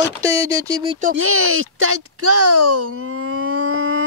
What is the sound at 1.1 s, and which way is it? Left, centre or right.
Speech, right.